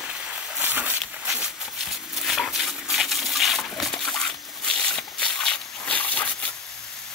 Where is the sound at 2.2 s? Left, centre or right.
Centre.